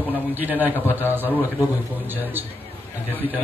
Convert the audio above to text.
Kuna mwingine naye kapata dharura kidogo, yuko nje ya nchi, angefika.